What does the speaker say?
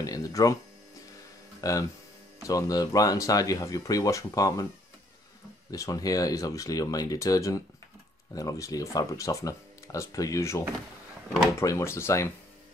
In the drum. So on the right hand side you have your pre-wash compartment. This one here is obviously your main detergent, and then obviously your fabric softener, as per usual. They're all pretty much the same.